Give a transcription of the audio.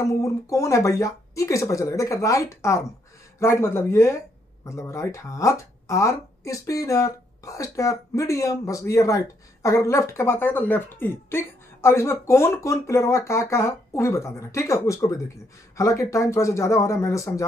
कौन है भैया, ये कैसे पता चलेगा? देखिए right arm, right मतलब ये, मतलब राइट हाथ, arm, spinner, faster, medium, बस ये राइट। अगर लेफ्ट का बात आए तो लेफ्ट ई, ठीक है। अब इसमें कौन कौन प्लेयर का है वो भी बता देना, ठीक है, उसको भी देखिए। हालांकि टाइम थोड़ा सा ज्यादा हो रहा है, मैंने समझा।